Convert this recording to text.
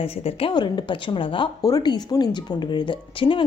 சேர்த்துருக்கேன். ஒரு 2 பச்சை மிளகா, 1 டீஸ்பூன் இஞ்சி பூண்டு விழுது. சின்ன